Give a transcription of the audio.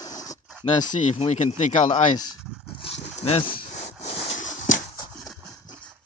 Let's see if we can take out the ice. Let's.